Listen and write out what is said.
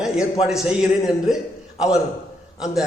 ஏற்பாடு செய்கிறேன் என்று அவர் அந்த